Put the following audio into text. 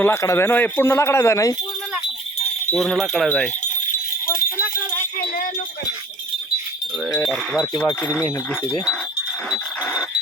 लाकडाचा आहे ना हे, पूर्ण लाकडाचा आहे नाही? पूर्ण लाकडा. पूर्ण लाकडाचा आहे. वरचं लाकडं खायला लोखंड. अरे, बारकी बारकी बाकी मेहनत घेते ते.